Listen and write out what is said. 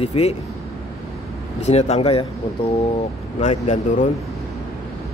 TV. Di sini tangga ya untuk naik dan turun.